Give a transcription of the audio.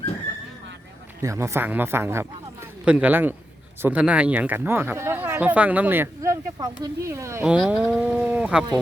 เนี่ยมาฟังมาฟังครับ เพิ่นกำลังสนทนาอีหยังกันเนาะครับ มาฟังน้ำเนี่ย เรื่องเจ้าของพื้นที่เลย โอ้ครับผม